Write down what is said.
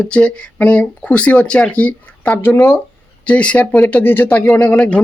হচ্ছে, মানে খুশি হচ্ছে আর কি। তার জন্য যেই শেয়ার প্রজেক্টটা দিয়েছে তাকে অনেক অনেক।